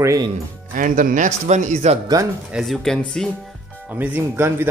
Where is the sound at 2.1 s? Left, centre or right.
Right.